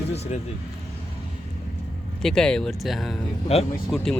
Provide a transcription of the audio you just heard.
दुसऱ्याचे. ते काय आहे वरचं? हां. हा? कुटी.